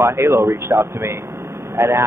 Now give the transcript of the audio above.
Halo reached out to me and